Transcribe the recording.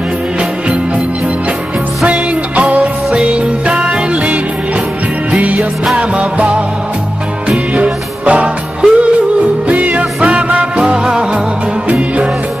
Sing, oh, sing dein Lied, wie es einmal war. Wie es war. Wie es einmal war. Wie es